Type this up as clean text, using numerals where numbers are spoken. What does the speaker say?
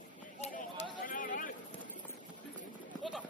Volta.